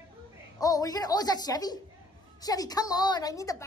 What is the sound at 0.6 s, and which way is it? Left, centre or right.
A woman's voice, centre.